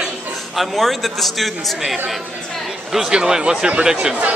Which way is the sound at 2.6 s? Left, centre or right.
Centre.